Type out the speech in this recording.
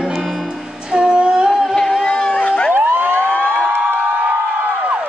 เธอ